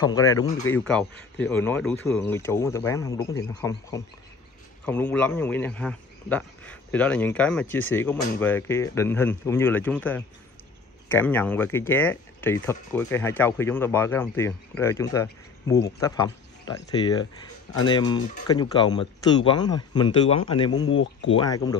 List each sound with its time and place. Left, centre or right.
0.3 s a man's voice: centre
20.9 s speech: left